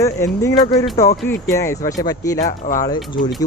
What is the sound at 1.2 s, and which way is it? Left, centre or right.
Speech, centre.